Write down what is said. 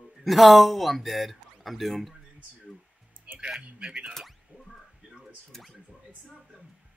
No, I'm dead. I'm doomed. Okay, maybe not.